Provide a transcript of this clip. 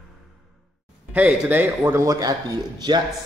Hey, today we're gonna look at the Jets.